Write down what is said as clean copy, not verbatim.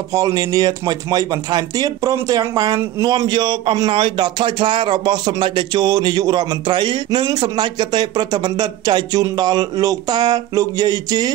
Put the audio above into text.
ផលនានាថ្មីៗបន្ថែមទៀត ព្រមទាំងបាននាំយកអំណោយដ៏ថ្លៃថ្លារបស់សម្ដេចតេជោនាយករដ្ឋមន្ត្រី និងសម្ដេចគតិព្រឹទ្ធបណ្ឌិតចែកជូនដល់លោកតាលោកយាយជី។